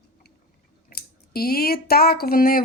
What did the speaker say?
І так вони.